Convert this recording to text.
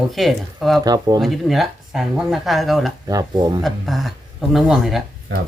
โอเคนะเพราะว่า ครับผม มาอยู่นี่ละสั่งวังนาคาเขาละ ครับผม วัดป่าลงน้ำม่วงนี่ละ ครับ